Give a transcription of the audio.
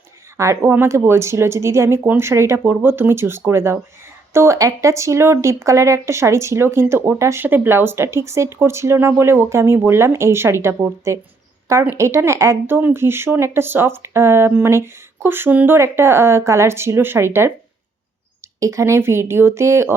আর ও আমাকে বলছিল যে দিদি আমি কোন শাড়িটা পরবো তুমি চুজ করে দাও। তো একটা ছিল ডিপ কালারের একটা শাড়ি ছিল, কিন্তু ওটার সাথে ব্লাউজটা ঠিক সেট করছিল না বলে ওকে আমি বললাম এই শাড়িটা পরতে, কারণ এটা না একদম ভীষণ একটা সফট, মানে খুব সুন্দর একটা কালার ছিল শাড়িটার। এখানে ভিডিওতে।